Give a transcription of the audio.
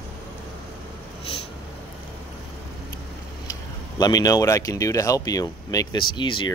Let me know what I can do to help you make this easier.